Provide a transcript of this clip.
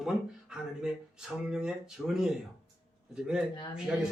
하나님의 성령의 전이에요. 때문에 귀하게.